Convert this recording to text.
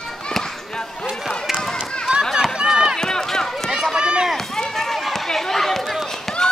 Lihat, bisa. Oke, lewat, lewat. Hands up aja, Mes. Oke,